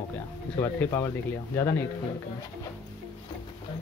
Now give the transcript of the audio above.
हो गया। इसके बाद फिर पावर देख लिया, ज़्यादा नहीं, कोई दिक्कत नहीं।